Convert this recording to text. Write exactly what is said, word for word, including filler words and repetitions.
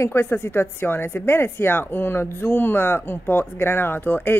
In questa situazione, sebbene sia uno zoom un po' sgranato, è